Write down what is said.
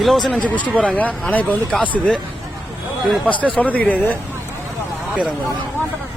இலவசம் நினச்சி குடிச்சிட்டு போகிறாங்க. ஆனால் இப்போ வந்து காசு இது. இவங்க ஃபஸ்ட்டே சொல்கிறது கிடையாது. கேக்குறாங்க பாருங்க.